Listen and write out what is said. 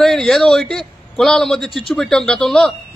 ఏదో ఒకటి కులాల మధ్య చిచ్చు పెట్టాం గతంలో.